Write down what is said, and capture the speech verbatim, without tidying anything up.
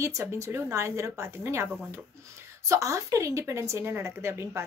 அப்படின்னு சொல்லி ஒரு நாலஞ்சு தடவை பார்த்தீங்கன்னா ஞாபகம் வந்துடும். So after independence என்ன நடக்குது அப்படின்னு.